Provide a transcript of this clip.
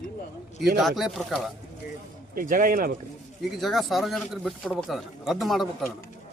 ಈ ದಾಖಲೆ ಪ್ರಕಾರ. ಈಗ ಜಾಗ ಏನಾಗ್ಬೇಕ್ರಿ? ಈಗ ಜಾಗ ಸಾರ್ವಜನಿಕರಿಗೆ ಬಿಟ್ಟು ಕೊಡ್ಬೇಕು, ಅದನ್ನ ರದ್ದು ಮಾಡ್ಬೇಕು ಅದನ್ನ.